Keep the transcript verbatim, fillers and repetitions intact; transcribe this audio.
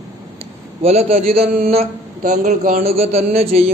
വല തജിദന്ന, താങ്കൾ കാണുക തന്നെ ചെയ്യും.